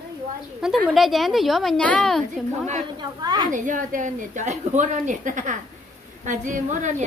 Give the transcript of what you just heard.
Nó tôi muốn đây chén tôi vô mà nhá. Này do tiền để cho em mua đó nè. À chị mua đó nè.